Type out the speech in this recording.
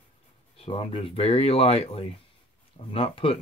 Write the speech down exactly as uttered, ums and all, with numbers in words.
So I'm just very lightly, I'm not putting